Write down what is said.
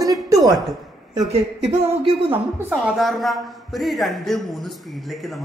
18 what. Okay, ഇപ്പൊ നോക്കി നോക്കൂ, നമ്മളിപ്പോ സാധാരണ ഒരു 2-3 സ്പീഡിലേക്ക് നമ്മൾ.